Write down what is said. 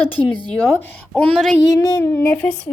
Temizliyor. Onlara yeni nefes.